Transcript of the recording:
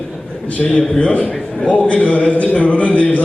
şey yapıyor. O gün öğrendim ve onun da imza.